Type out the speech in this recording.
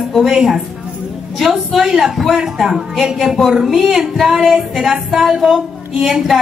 Ovejas. Yo soy la puerta, el que por mí entrare será salvo y entrará.